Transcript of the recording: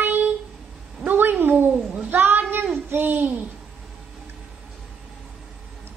Đuôi mù do nhân gì?